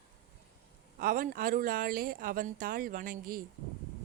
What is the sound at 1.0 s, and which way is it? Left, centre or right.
A woman's voice, right.